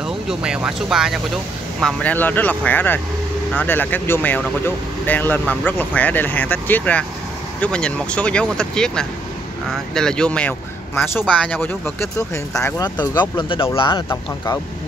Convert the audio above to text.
Hướng vua mèo mã số 3 nha cô chú. Mầm đang lên rất là khỏe rồi. Đó, đây là các vua mèo nè cô chú, đang lên mầm rất là khỏe. Đây là hàng tách chiết ra. Chú mình nhìn một số cái dấu con tách chiết nè. Đây là vua mèo mã số 3 nha cô chú. Và kích thước hiện tại của nó từ gốc lên tới đầu lá là tầm khoảng cỡ.